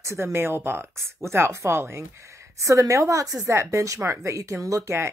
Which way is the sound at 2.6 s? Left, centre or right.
Right.